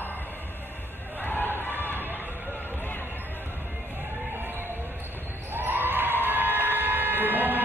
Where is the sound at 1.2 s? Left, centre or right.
Left.